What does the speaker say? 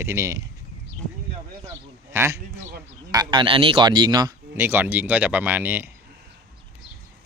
ที่นี่ ฮะ อันนี้ก่อนยิงเนาะนี่ก่อนยิงก็จะประมาณนี้